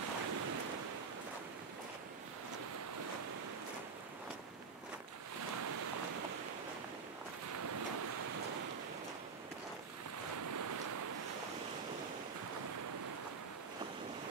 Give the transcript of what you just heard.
(no speech)